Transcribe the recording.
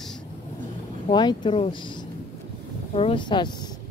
White rose. Rosas.